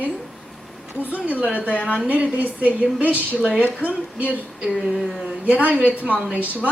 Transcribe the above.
Uzun yıllara dayanan neredeyse 25 yıla yakın bir yerel yönetim anlayışı var.